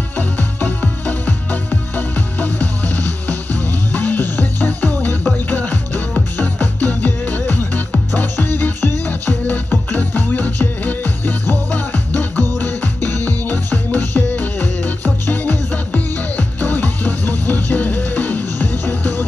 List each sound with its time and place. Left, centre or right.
0.2 s music: left